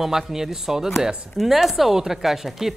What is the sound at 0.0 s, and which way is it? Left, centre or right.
A man's voice, centre.